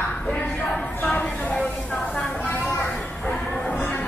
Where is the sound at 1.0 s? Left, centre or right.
Left.